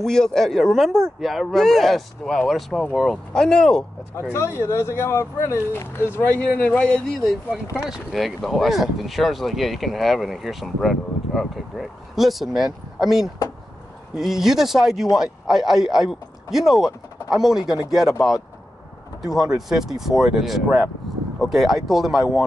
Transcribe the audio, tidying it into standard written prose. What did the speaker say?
Wheels. Remember? Yeah, I remember. Yeah. Wow, what a small world. I know. That's crazy. I tell you, there's a guy, my friend is right here in the right ID. They fucking crash it. Yeah, the whole the insurance is like, yeah, you can have it, and here's some bread. I was like, oh, okay, great. Listen, man. I mean, you decide you want. You know what? I'm only gonna get about 250 for it in scrap. Okay, I told him I want.